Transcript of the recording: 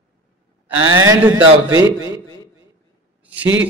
And the way she